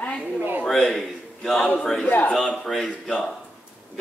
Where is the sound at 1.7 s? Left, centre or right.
Centre.